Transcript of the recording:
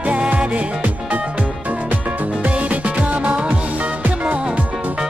Daddy. Baby, come on, come on.